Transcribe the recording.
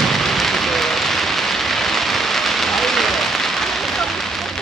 (no speech)